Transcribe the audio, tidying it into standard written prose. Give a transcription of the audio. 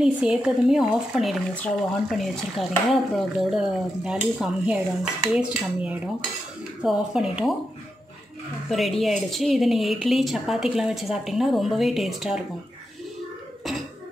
சேர்த்ததுமே of பண்ணிவிடுங்க, stove on பண்ணி வச்சுருக்காதீங்க. அப்புறம் அதோட வேல்யூ கம்மியாகிடும், டேஸ்ட் கம்மியாகிடும். ஸோ ஆஃப் பண்ணிட்டோம். இப்போ ரெடி ஆகிடுச்சு. இது நீங்கள் இட்லி சப்பாத்திக்கெலாம் வச்சு சாப்பிட்டிங்கன்னா ரொம்பவே டேஸ்ட்டாக இருக்கும்.